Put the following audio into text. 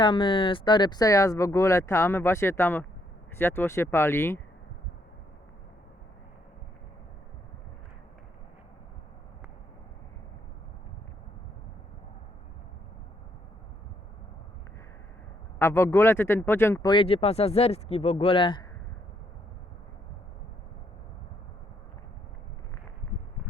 Tam stary przejazd w ogóle tam, właśnie tam światło się pali. A w ogóle to ten pociąg pojedzie pasażerski w ogóle.